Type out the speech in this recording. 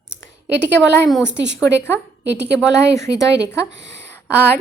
এটিকে বলা হয় মস্তিষ্ক রেখা, এটিকে বলা হয় হৃদয় রেখা। আর